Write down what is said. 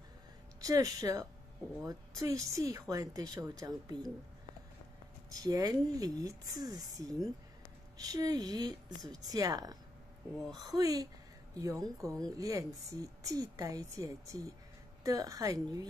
这是我最喜欢的收藏品。建立自信，始于儒家。我会用功练习，期待自己的汉语。